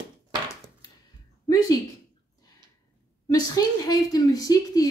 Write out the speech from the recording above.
Muziek. Misschien heeft de muziek die